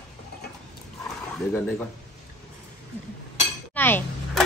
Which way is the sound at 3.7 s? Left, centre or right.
Centre.